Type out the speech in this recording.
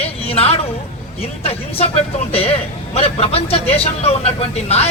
ఈనాడు ఇంత హింస పెడుతుంటే మరి ప్రపంచ దేశంలో ఉన్నటువంటి